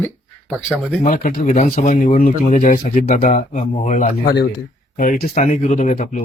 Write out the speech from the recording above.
पक्षामध्ये. मला खरं तर विधानसभा निवडणुकीमध्ये ज्यावेळेस अजितदादा मोहोळला आले होते, इथे स्थानिक विरोधक आहेत आपले.